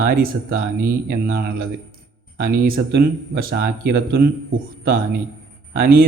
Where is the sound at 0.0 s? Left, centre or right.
Right.